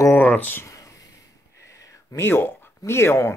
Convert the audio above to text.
Koorts. Mie oon.